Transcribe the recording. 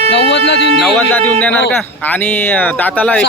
90ला देऊन देऊ. 90ला देऊन देणार का? आणि दाताला?